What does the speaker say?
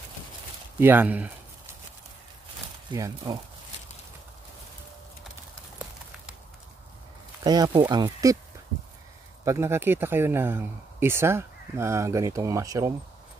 Yan. Yan, oh. Kaya po ang tip, pag nakakita kayo ng isa na ganitong mushroom,